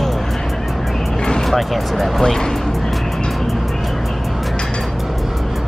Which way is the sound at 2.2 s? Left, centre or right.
Centre.